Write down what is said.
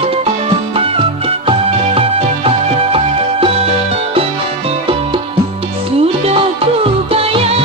Sudah ku bayar.